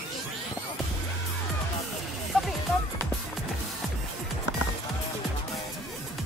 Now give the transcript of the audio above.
Kom, kom.